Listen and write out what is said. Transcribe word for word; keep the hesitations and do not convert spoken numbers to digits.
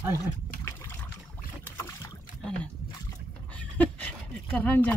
Alah. Keranjang.